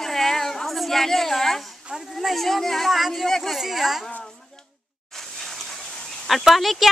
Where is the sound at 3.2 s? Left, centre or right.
Centre.